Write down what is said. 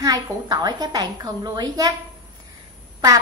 Hai củ tỏi các bạn cần lưu ý nhé. Và.